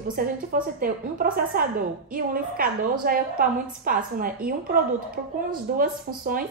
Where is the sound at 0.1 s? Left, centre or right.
Right.